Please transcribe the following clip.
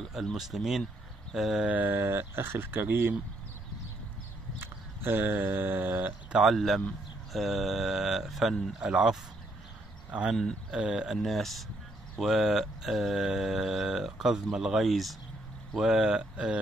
المسلمين. أخي الكريم، تعلم فن العفو عن الناس وكظم الغيظ.